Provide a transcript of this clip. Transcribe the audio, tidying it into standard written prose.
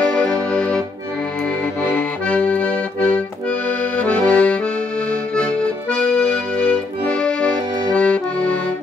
(no speech)